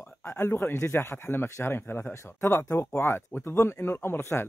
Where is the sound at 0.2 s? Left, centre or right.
Left.